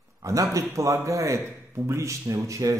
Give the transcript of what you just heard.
Она предполагает публичное участие.